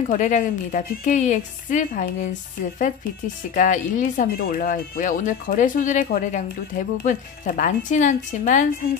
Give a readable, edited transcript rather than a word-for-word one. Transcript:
거래량입니다. BKEX, 바이낸스, 팻, BTC가 1, 2, 3위로 올라와 있고요. 오늘 거래소들의 거래량도 대부분 많진 않지만